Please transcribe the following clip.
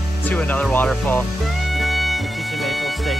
To another waterfall. Teaching Maple State.